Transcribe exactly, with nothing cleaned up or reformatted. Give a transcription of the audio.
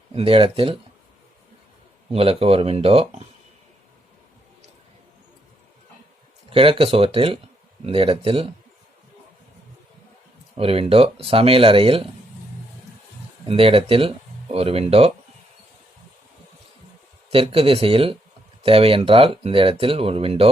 இந்த இடத்தில் உங்களுக்கு ஒரு விண்டோ. கிழக்கு சுவற்றில் இந்த இடத்தில் ஒரு விண்டோ. சமையல் அறையில் இந்த இடத்தில் ஒரு விண்டோ. தெற்கு திசையில் தேவையென்றால் இந்த இடத்தில் ஒரு விண்டோ.